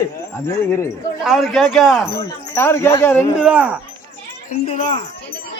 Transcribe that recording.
அது இரு. யாரு கேட்க? யாரு கேட்க? ரெண்டு தான், ரெண்டு தான்.